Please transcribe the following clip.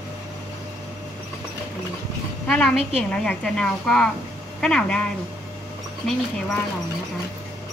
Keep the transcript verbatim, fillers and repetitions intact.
ถ้าเราไม่เก่งเราอยากจะเนาก็ก็เนาได้ลูก ไม่มีใครว่าเรานะคะ